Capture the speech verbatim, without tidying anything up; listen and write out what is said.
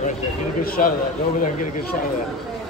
Right there. Get a good shot of that. Go over there and get a good shot of that.